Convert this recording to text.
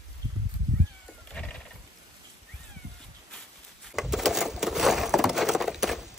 (no speech)